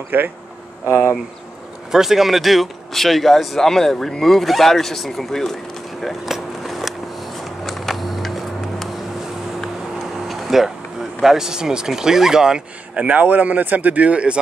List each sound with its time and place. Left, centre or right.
0.1 s speech: right
1.9 s speech: centre
6.0 s a sound: centre
10.2 s a sound: centre
11.2 s speech: centre
12.9 s speech: right